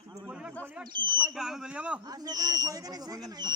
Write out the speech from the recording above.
আমি বলি যাবো।